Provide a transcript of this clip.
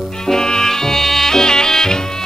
(no speech)